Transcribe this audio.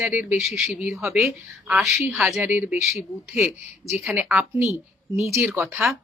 হাজারের বেশি শিবির হবে, 80,000-এর বেশি বুথে, যেখানে আপনি নিজের কথা।